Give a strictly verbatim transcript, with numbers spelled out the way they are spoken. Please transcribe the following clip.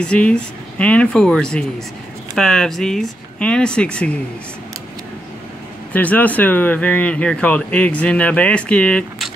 Z's and a four Z's, five Z's and a six Z's. There's also a variant here called Eggs in the Basket.